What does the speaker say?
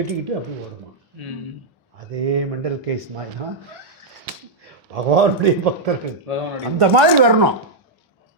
கட்டிக்கிட்டு அப்படி ஓடுமா. அதே மெண்டல் கேஸ் மாதிரி தான் பகவானுடைய பக்தர்கள். பகவானுடைய அந்த மாதிரி வரணும்.